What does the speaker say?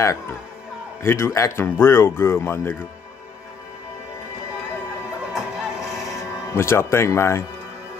Actor. He do acting real good, my nigga. What y'all think, man?